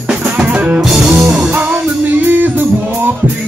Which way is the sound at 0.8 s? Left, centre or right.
Centre.